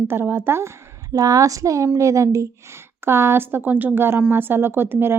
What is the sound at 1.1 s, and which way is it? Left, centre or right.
A woman's voice, right.